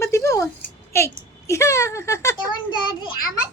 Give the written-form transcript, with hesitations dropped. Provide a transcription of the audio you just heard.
দিব এই। আমার।